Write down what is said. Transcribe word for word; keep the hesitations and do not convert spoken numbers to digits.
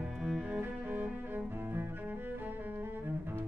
(no speech)